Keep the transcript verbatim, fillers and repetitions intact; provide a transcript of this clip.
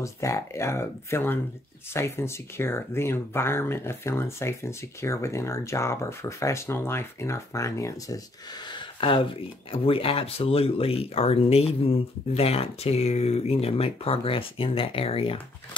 That uh, feeling safe and secure, the environment of feeling safe and secure within our job, our professional life, and our finances. Of we absolutely are needing that to, you know, make progress in that area.